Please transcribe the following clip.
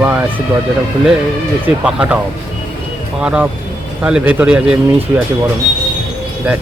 বা এসে দরজাটা খুলে দেখছি পাখাটা অফ, পাখাটা অফ, তাহলে ভেতরে আছে, এমনি শুয়ে আছে গরমে। দেখ।